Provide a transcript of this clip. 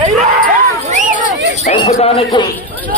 ప్రస్తుతానికి.